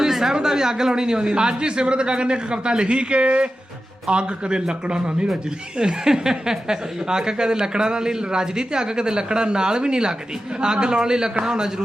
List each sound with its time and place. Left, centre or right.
0.0 s a sound: centre
0.3 s a man's voice: centre; by 5.3 s right
6.1 s speech: centre